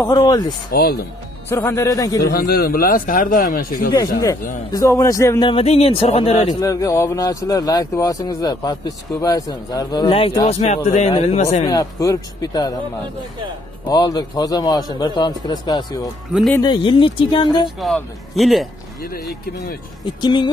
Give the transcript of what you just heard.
Oxiri oldingiz. Oldim. Surxondaryodan keldingiz. Surxondaryodan bilasiz, har doim mana shu yerga. Shunday. Bizni obunachilar nima deng endi Surxondaryolik? Obunachilarga, obunachilar, laykni bosingizlar, подписчик ko'paysin. Sardor Laykni bosmayapti-da endi, bilmasam endi. Ko'rib chiqib ketadi hammasi. Oldik, toza mashina, bir tomchi краска si yo'q. Bunda endi yil nechi ekandi? Oldik. Yili? Yili 2003. 2003.